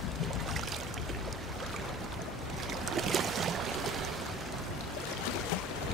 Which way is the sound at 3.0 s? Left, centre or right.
Right.